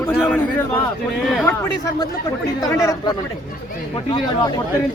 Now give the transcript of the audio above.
ಕೊಟ್ಬಿಡಿ ಸರ್, ಮೊದಲು ಕೊಟ್ಬಿಡಿ, ತಗೊಂಡಿರೋದು ಕೊಟ್ಬಿಡಿ. ಕೊಟ್ಟಿದ್ದೀರಲ್ವಾ? ಕೊಡ್ತಾರೆ.